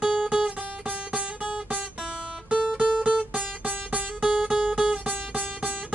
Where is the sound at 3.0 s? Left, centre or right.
Right.